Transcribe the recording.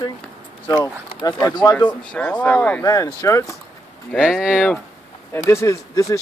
So that's Eduardo. Shirts, oh man, shirts. Damn. And this is.